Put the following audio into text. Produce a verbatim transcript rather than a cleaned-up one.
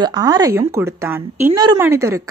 ஆறையும் கொடுத்தான். இன்னொரு மனிதருக்கு.